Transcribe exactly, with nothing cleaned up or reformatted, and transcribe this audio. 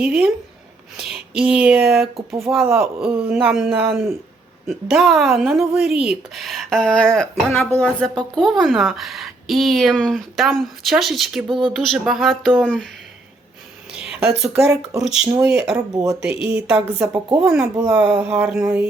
І купувала е, нам на, да, на Новий рік. Е, Вона була запакована, і м, там в чашечці було дуже багато е, цукерок ручної роботи. І так запакована була гарно.